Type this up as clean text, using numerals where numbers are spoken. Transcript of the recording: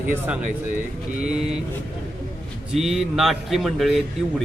हे सांगायचं आहे की जी नाटकी मंडळी आहे ती उघडी.